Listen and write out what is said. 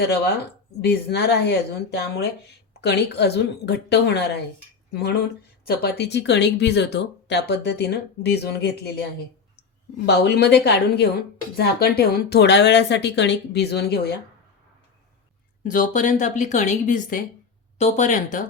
रवा भिजणार आहे अजून, त्यामुळे कणिक अजून घट्ट होणार आहे, म्हणून चपातीची कणिक भिजवतो त्या पद्धतीनं भिजवून घेतलेली आहे. बाऊलमध्ये काढून घेऊन झाकण ठेवून थोड्या वेळासाठी कणिक भिजवून घेऊया. जोपर्यंत आपली कणिक भिजते तोपर्यंत.